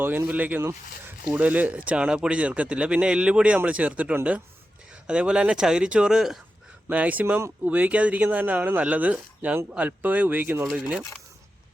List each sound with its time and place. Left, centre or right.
0.0 s speech: right
1.2 s speech: centre
6.8 s speech: centre